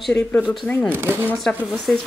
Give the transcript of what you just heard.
Tirei produto nenhum. Eu vim mostrar pra vocês.